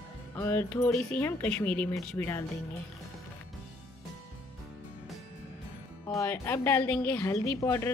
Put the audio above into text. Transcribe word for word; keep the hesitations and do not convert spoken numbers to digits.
और थोड़ी सी हम कश्मीरी मिर्च भी डाल देंगे। और अब डाल देंगे हल्दी पाउडर।